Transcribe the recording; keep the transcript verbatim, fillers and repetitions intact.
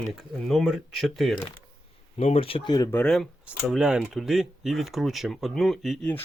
Номер чотири. Номер чотири беремо, вставляємо туди і відкручуємо одну і іншу.